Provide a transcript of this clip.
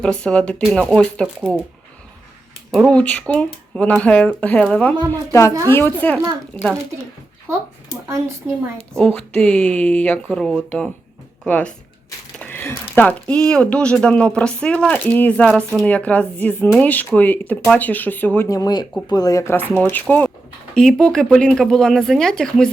Просила дитина ось таку ручку, вона гелева. Мама, ты знала, Так, и Мам, да. смотри. Хоп, она снимается. Ух ти, як круто. Клас. Так, і дуже давно просила, і зараз вони якраз зі знижкою, і тим паче, що сьогодні ми купили якраз молочко. І поки Полінка була на заняттях, ми